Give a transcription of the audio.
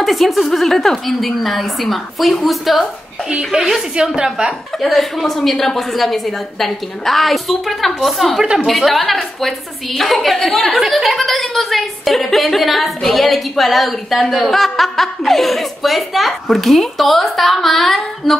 Te sientes después del reto? Indignadísima. Fue injusto. Y ellos hicieron trampa. Ya sabes cómo son bien tramposos Gaby y Dani Kina, ¿no? Ay, súper tramposo. Súper tramposo. Gritaban las respuestas así. De que 1, 2, 3, 4, 5, 6. De repente nada más veía al equipo al lado gritando mi respuesta. ¿Por qué? Todo estaba mal. No.